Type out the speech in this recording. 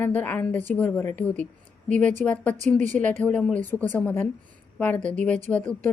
नंतर आनंदाची भरभराटी होते. दिव्याची वात पश्चिम दिशेला ठेवल्यामुळे सुखसमाधान वाढतं. दिव्याची वात उत्तर.